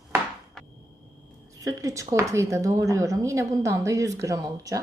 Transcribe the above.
Sütlü çikolatayı da doğruyorum. Yine bundan da 100 gram olacak.